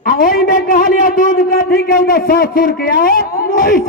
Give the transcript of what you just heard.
आ ओहि में कहलियै दूध कथी के? उधर ससुर के। आओ। नहीं।